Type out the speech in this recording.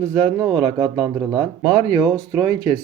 Yıldızlarından olarak adlandırılan Mario Stroeykens.